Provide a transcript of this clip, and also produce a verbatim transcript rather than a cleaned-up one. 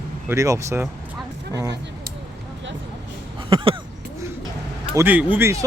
의리가 없어요. 어. 어디 우비 있어?